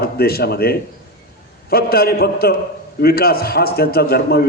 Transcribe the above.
देशामध्ये फक्त आणि फक्त विकास हाच त्यांचा धर्म.